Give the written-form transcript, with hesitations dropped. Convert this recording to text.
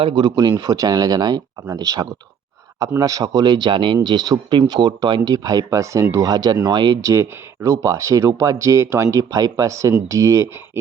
Gurukul info চ্যানেলে জানাই আপনাদের স্বাগত। আপনারা সকলেই জানেন যে সুপ্রিম কোর্ট 25% 2009-এর যে রোপা, সেই রোপার যে 25% ডিএ।